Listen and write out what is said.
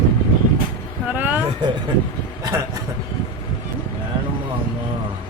வேணுமா அம்மா?